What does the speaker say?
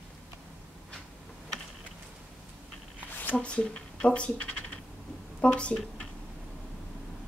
Popsy, Popsy, Popsy.